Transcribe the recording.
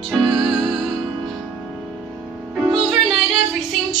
Do. Overnight everything.